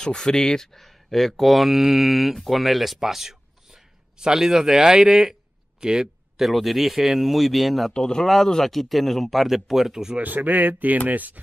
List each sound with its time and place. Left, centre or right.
0.0 s speech: centre
10.1 s speech: right